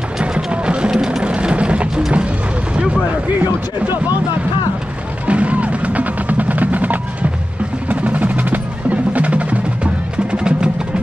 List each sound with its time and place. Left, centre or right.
0.2 s music: right
1.2 s a sound: right
3.3 s speech: right
5.2 s music: right
7.9 s percussion: right
10.1 s music: centre